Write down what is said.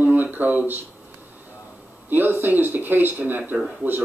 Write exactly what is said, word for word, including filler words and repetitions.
Solenoid codes. The other thing is the case connector was a